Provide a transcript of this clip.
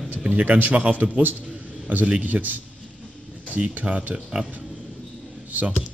Jetzt bin ich hier ganz schwach auf der Brust, also lege ich jetzt die Karte ab. So.